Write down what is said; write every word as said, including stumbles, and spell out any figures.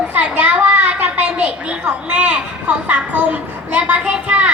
สัญญาว่าจะเป็นเด็กดีของแม่ของสังคมและประเทศชาติ